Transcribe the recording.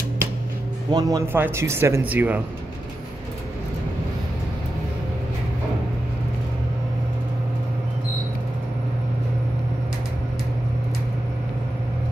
115270.